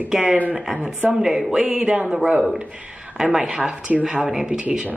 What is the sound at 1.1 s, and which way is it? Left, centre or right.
Speech, centre.